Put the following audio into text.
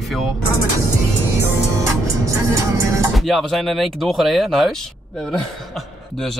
Veel. Ja, we zijn in één keer doorgereden naar huis. Dus.